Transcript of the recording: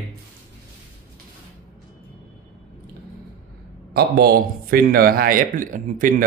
Oppo Find N2 F, Find.